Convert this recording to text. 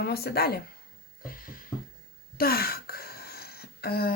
Дивимося далі. Так.